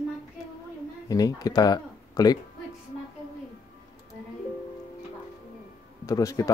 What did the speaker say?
Ini kita klik, terus kita